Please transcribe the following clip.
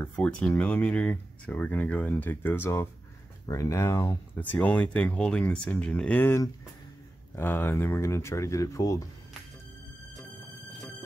14 millimeter, so we're gonna go ahead and take those off right now. That's the only thing holding this engine in, and then we're gonna try to get it pulled.